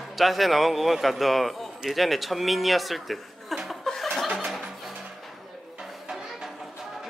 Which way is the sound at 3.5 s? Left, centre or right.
Centre.